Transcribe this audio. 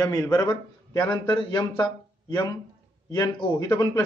येईल, बरोबर. त्यानंतर यमचा MNO, इथं पण प्लस.